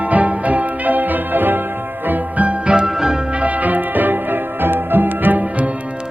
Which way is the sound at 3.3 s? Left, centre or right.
Right.